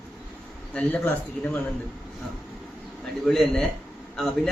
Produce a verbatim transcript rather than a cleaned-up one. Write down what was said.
നല്ല പ്ലാസ്റ്റിക്കിന്റെ മണമുണ്ട്. ആ, അടിപൊളി തന്നെ. ആ, പിന്നെ.